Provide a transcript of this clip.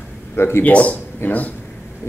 That he bought, you know.